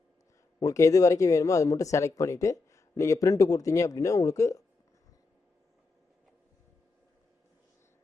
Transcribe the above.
உங்களுக்கு எது வரைக்கும் வேணுமோ அது மட்டும் செலக்ட் பண்ணிவிட்டு நீங்கள் பிரிண்ட்டு கொடுத்தீங்க அப்படின்னா உங்களுக்கு.